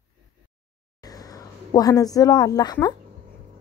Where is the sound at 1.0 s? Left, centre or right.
Centre.